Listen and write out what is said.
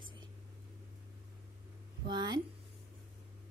1।